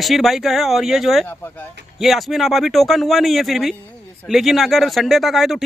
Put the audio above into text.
बशीर भाई का है और ये जो है ये यास्मीन आप अभी टोकन हुआ नहीं है फिर भी, लेकिन अगर संडे तक आए तो।